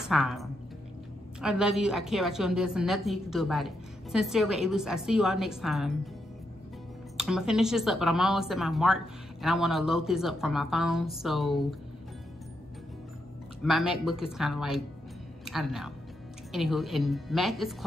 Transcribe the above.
Time. I love you. I care about you, and there's nothing you can do about it. Sincerely, Aluce. I see you all next time. I'm gonna finish this up, but I'm almost at my mark, and I want to load this up from my phone. So my MacBook is kind of like, I don't know. Anywho, and Mac is closed.